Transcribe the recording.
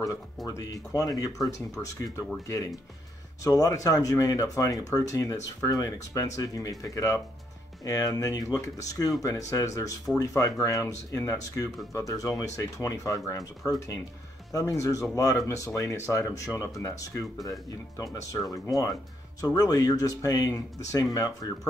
Or the quantity of protein per scoop that we're getting. So a lot of times you may end up finding a protein that's fairly inexpensive. You may pick it up and then you look at the scoop and it says there's 45 grams in that scoop, but there's only, say, 25 grams of protein. That means there's a lot of miscellaneous items shown up in that scoop that you don't necessarily want. So really you're just paying the same amount for your